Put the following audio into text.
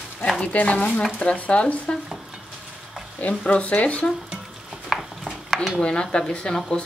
Aquí tenemos nuestra salsa en proceso. Y bueno, hasta que se nos cocine.